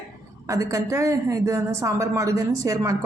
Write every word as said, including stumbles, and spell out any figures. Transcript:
ಅದಕ್ಕಂತೇಳಿ ಇದನ್ನು ಸಾಂಬಾರು ಮಾಡೋದನ್ನು ಶೇರ್ ಮಾಡ್ಕೊ.